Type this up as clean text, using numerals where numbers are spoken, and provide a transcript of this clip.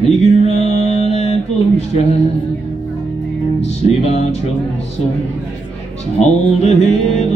You can run at full stride and save our troubled souls. So on to heaven.